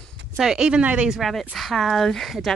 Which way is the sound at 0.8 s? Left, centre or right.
Right.